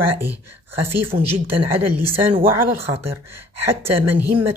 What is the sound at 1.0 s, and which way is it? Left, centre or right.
Speech, right.